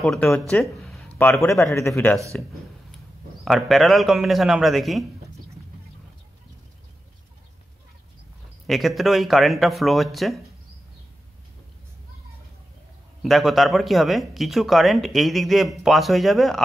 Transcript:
করতে হচ্ছে, পার করে ব্যাটারিতে ফিরে আসছে। আর প্যারালাল কম্বিনেশান আমরা দেখি, এক্ষেত্রেও এই কারেন্টটা ফ্লো হচ্ছে। দেখো তারপর কি হবে, কিছু কারেন্ট এই দিক দিয়ে পাস হয়ে যাবে।